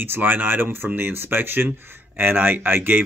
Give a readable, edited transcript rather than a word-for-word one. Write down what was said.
Each line item from the inspection, and I gave